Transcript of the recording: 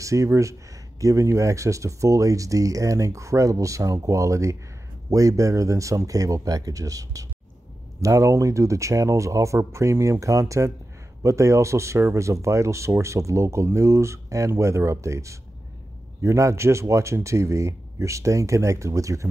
Receivers, giving you access to full HD and incredible sound quality, way better than some cable packages. Not only do the channels offer premium content, but they also serve as a vital source of local news and weather updates. You're not just watching TV, you're staying connected with your community.